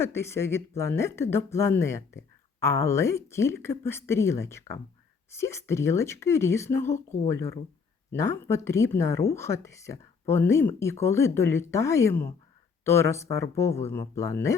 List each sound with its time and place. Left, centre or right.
0.0 s speech: centre